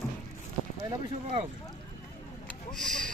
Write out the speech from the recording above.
पहिला बी शुभराव.